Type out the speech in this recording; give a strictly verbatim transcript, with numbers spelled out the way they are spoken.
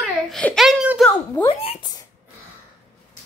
And you don't want it?